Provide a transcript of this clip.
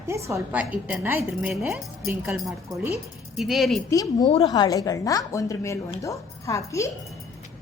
ಮತ್ತು ಸ್ವಲ್ಪ ಹಿಟ್ಟನ್ನು ಇದ್ರ ಮೇಲೆ ಸ್ಪ್ರಿಂಕಲ್ ಮಾಡ್ಕೊಳ್ಳಿ. ಇದೇ ರೀತಿ ಮೂರು ಹಾಳೆಗಳನ್ನ ಒಂದ್ರ ಮೇಲೆ ಒಂದು ಹಾಕಿ.